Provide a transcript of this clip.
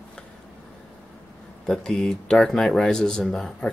That the Dark Knight Rises and the